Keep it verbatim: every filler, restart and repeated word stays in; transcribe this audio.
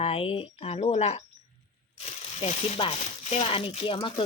ายอ่าโลละ แปดสิบบาท แต่ว่าอันนี้เกเอามาครึ่ง